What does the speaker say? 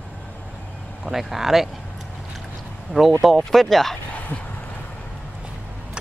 Con này khá đấy. Rô to phết nhỉ.